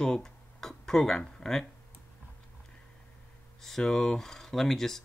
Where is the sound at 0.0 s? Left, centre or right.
Centre.